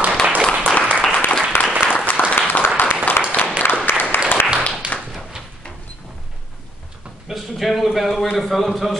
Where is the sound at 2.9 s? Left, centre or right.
Left.